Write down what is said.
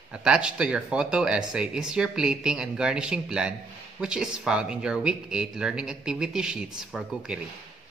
Attached to your photo essay is your plating and garnishing plan, which is found in your Week 8 learning activity sheets for cookery.